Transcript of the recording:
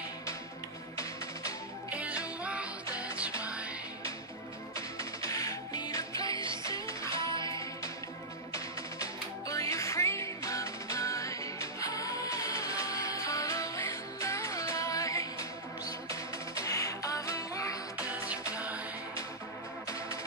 Is a world that's mine. Need a place to hide. Will you free my mind? Following the lights of a world that's blind.